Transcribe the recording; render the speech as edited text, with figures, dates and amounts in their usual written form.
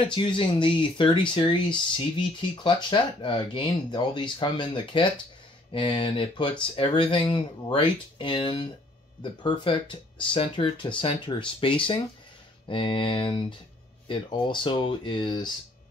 It's using the 30 series CVT clutch set. Again, all these come in the kit, and it puts everything right in the perfect center to center spacing, and it also is